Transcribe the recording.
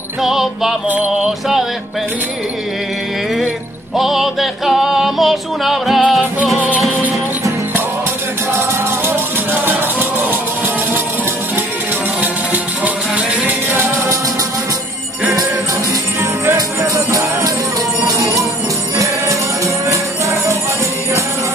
Nos vamos a despedir, os dejamos un abrazo. Os dejamos un abrazo, con alegría, que la Virgen del Rosario lleva nuestra compañía.